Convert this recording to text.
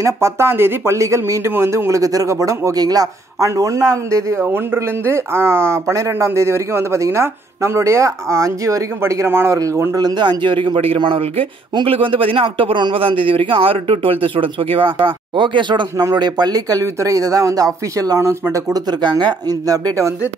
10ஆம் தேதி பள்ளிகள் மீண்டும் வந்து உங்களுக்கு திறக்கப்படும். ஓகேங்களா? அண்ட் 1ஆம் தேதி 1லேருந்து 12ஆம் தேதி வரைக்கும் வந்து பார்த்தீங்கன்னா நம்மளுடைய 5 வரைக்கும் படிக்கிற மாணவர்களுக்கு, 1லேருந்து 5 வரைக்கும் படிக்கிற மாணவர்களுக்கு உங்களுக்கு வந்து பார்த்தீங்கன்னா அக்டோபர் 9ஆம் தேதி வரைக்கும் 6 to 12th students. ஓகேவா? ஓகே ஸ்டூடெண்ட்ஸ், நம்மளுடைய பள்ளி கல்வித்துறை இதை தான் வந்து அஃபிஷியல் அனௌன்ஸ்மெண்ட்டை கொடுத்துருக்காங்க. இந்த அப்டேட்டை வந்து